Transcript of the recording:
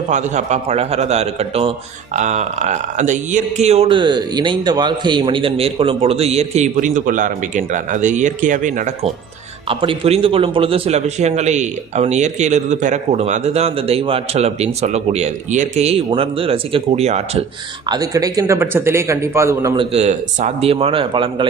பாதுகாப்பாக பழகிறதா இருக்கட்டும், அந்த இயற்கையோடு இணைந்த வாழ்க்கையை மனிதன் மேற்கொள்ளும் பொழுது இயற்கையை புரிந்து கொள்ள ஆரம்பிக்கின்றான். அது இயற்கையாகவே நடக்கும். அப்படி புரிந்து கொள்ளும் பொழுது சில விஷயங்களை அவன் இயற்கையிலிருந்து பெறக்கூடும். அதுதான் அந்த தெய்வ ஆற்றல் அப்படின்னு சொல்லக்கூடியது. இயற்கையை உணர்ந்து ரசிக்கக்கூடிய ஆற்றல். அது கிடைக்கின்ற பட்சத்திலே கண்டிப்பாக அது நம்மளுக்கு சாத்தியமான பலன்களை.